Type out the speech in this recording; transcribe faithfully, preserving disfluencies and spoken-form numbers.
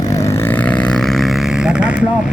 นะครับรอบ